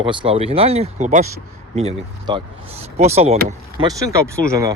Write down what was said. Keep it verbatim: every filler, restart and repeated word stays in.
Скла оригінальні, лобаш міняний. Так. По салону. Машинка обслужена.